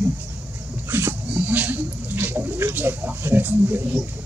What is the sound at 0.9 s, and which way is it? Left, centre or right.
Speech, right.